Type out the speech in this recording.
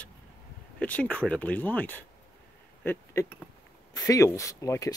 It's incredibly light. It feels like it's